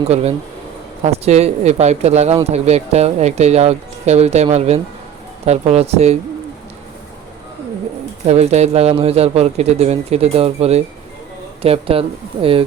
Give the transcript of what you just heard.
করবেন। ফার্স্টে এই পাইপটা লাগানো থাকবে, একটা একটা কেবলটাই মারবেন। তারপর হচ্ছে কেবলটাই লাগানো হয়ে যাওয়ার পর কেটে দেবেন। কেটে দেওয়ার পরে ট্যাপটা।